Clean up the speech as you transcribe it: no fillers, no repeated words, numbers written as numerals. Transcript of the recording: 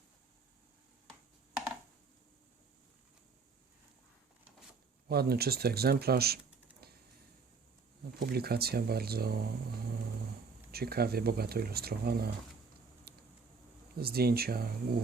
Ładny, czysty egzemplarz. Publikacja bardzo ciekawie, bogato ilustrowana. Zdjęcia.